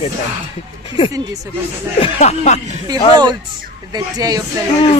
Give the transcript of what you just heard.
Nisindiswe bazalwane. Behold, the day of the Lord is